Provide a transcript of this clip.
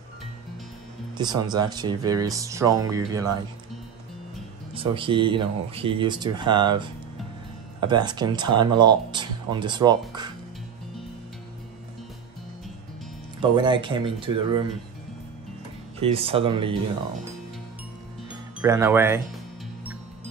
This one's actually very strong UV light. So he used to have a basking time a lot on this rock. But when I came into the room, he suddenly ran away.